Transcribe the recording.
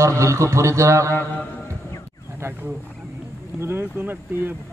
और बिल्कुल पूरी तरह।